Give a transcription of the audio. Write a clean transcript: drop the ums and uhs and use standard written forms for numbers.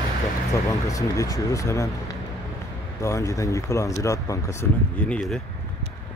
Vakıflar Bankası'nı geçiyoruz. Hemen daha önceden yıkılan Ziraat Bankası'nın yeni yeri.